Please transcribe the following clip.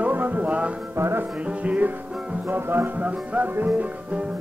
Aroma no ar para sentir, só basta saber.